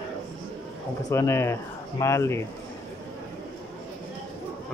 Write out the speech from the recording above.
Aunque suene mal y